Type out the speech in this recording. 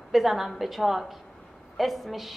بزنم به چاک. اسم.